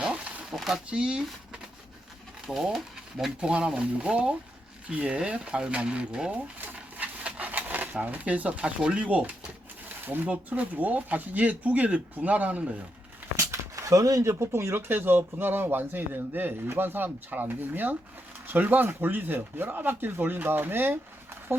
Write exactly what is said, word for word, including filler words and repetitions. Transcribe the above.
똑같이 또 몸통 하나 만들고 뒤에 발 만들고, 자, 이렇게 해서 다시 올리고 몸도 틀어주고 다시 얘 두 개를 분할하는 거예요. 저는 이제 보통 이렇게 해서 분할하면 완성이 되는데 일반 사람 잘 안 되면 절반 돌리세요. 여러 바퀴를 돌린 다음에 손